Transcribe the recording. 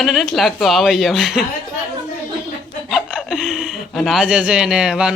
મને નથી લાગતો આવે એમ. અને આજે છે એને.